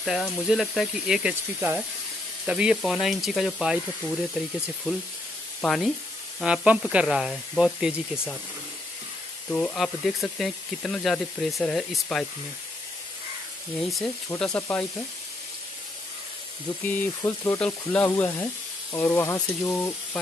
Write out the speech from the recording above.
मुझे लगता है कि 1 HP का है, तभी ये 0.75 इंची का जो पाइप है पूरे तरीके से फुल पानी पंप कर रहा है बहुत तेज़ी के साथ। तो आप देख सकते हैं कितना ज़्यादा प्रेशर है इस पाइप में। यहीं से छोटा सा पाइप है जो कि फुल थ्रोटल खुला हुआ है और वहाँ से जो।